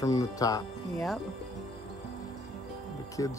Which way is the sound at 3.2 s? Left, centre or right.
Centre.